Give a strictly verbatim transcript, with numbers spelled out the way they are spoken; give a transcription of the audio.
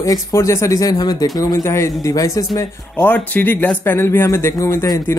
X four जैसा design हमें देखने को मिलता है इन डिवाइसेस में और three D glass panel भी हमें देखने को मिलता है इन तीनों।